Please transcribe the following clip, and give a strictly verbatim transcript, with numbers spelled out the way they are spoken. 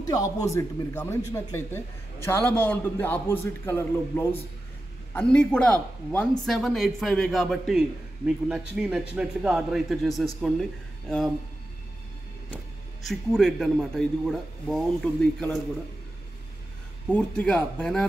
Opposite మీరు గమనించినట్లయితే చాలా బాగుంటుంది. ఆపోజిట్ కలర్లో బ్లౌజ్ అన్నీ కూడా one seven eight five కాబట్టి మీకు నచ్చి నచ్చినట్లుగా ఆర్డర్ అయితే చేసేసుకోండి. చిక్కు రెడ్ అనమాట, ఇది కూడా బాగుంటుంది. ఈ కలర్ కూడా పూర్తిగా బెనారస్.